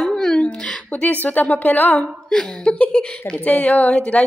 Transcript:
Kuti sut a hma phel aw. Heti aw heti lai.